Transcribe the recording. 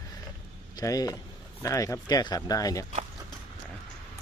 ใช้ได้ครับแก้ขัดได้เนี่ย